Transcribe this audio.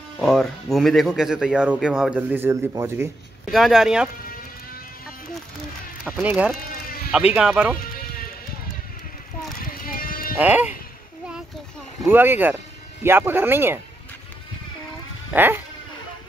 और भूमि देखो कैसे तैयार होके वहाँ जल्दी से जल्दी पहुँच गई। कहाँ जा रही हैं आप? अपने घर। अभी कहाँ पर हो? हैं? बुआ के घर। ये आपका घर नहीं है? हैं?